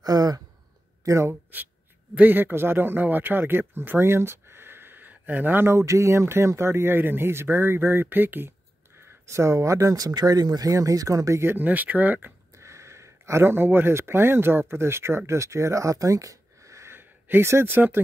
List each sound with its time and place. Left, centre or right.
0.0 s a sound: right
1.0 s speech: right
2.1 s speech: right
9.3 s speech: right
11.4 s speech: right
12.5 s speech: right
16.9 s speech: right